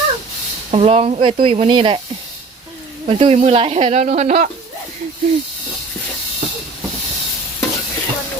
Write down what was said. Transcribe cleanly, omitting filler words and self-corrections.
ผมลองเอ้ยตุ้ยมื้อนี้แหละ มันตุ้ยมือไหลแล้วนวลเนาะ